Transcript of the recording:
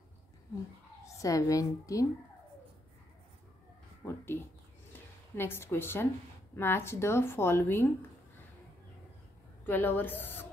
1740. Next question, match the following 12 hours.